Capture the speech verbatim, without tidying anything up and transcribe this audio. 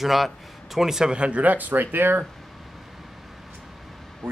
Or not. twenty-seven hundred X right there.